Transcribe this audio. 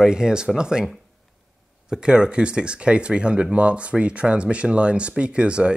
Grey hairs for nothing. The Kerr Acoustics K300 Mark III transmission line speakers are